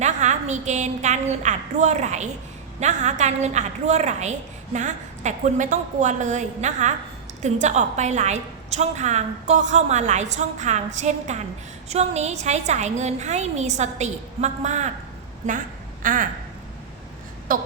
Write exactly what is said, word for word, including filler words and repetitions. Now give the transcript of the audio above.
นะคะ มีเกณฑ์การเงินอาจรั่วไหลนะคะ การเงินอาจรั่วไหลนะ แต่คุณไม่ต้องกลัวเลยนะคะ ถึงจะออกไปหลายช่องทางก็เข้ามาหลายช่องทางเช่นกัน ช่วงนี้ใช้จ่ายเงินให้มีสติมากๆนะอ่ะ ตก